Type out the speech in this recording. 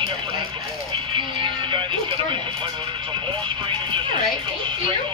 And, ooh, caramel. All right, thank you.